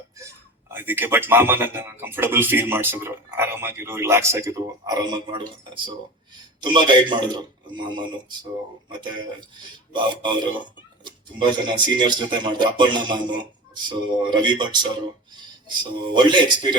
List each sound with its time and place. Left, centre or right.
0.7 s speech: centre
6.6 s speech: centre